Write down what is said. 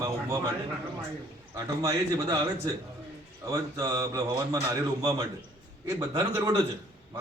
હોમવા માટે. આઠમમાં આવીએ છીએ, બધા આવે જ છે હવન, હવનમાં નારિયેળ હોમવા માટે. એ બધાનો કરવટો છે.